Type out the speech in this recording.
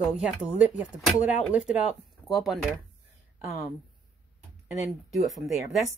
So you have to pull it out, lift it up, go up under, and then do it from there. But that's